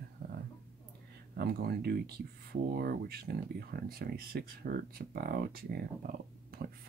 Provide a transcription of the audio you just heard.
I'm going to do EQ4, which is going to be 176 hertz about, and about 0.5.